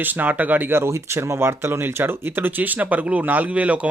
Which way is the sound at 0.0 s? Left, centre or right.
Right.